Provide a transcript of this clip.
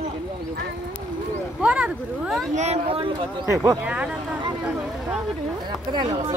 పోరాదు గురు.